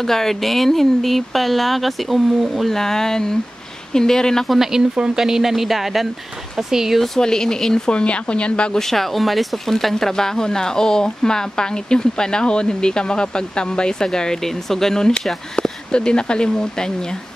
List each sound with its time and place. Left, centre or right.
0.0 s speech: centre
2.7 s speech: centre
4.5 s speech: centre
7.2 s speech: centre
8.0 s speech: left
8.7 s speech: centre